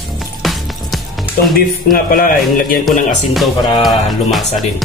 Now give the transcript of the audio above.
Itong beef nga pala, nilagyan ko ng asin to para lumasa din.